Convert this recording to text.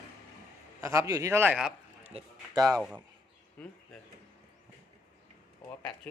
นะครับ อยู่ที่เท่าไหร่ครับ เลข9ครับ หืมเดี๋ยวเพราะว่า8ครึ่ง